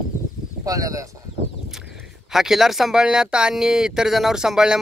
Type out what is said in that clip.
पाळलेला आहे असा. हा खिलार सांभाळण्यात आणि इतर जनावर सांभाळण्यामध्ये.